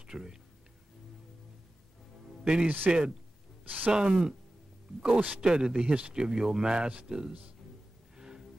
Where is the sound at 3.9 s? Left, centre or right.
Right.